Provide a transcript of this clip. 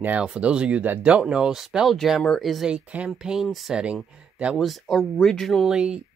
Now, for those of you that don't know, Spelljammer is a campaign setting that was originally